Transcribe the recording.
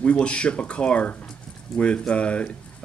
We will ship a car with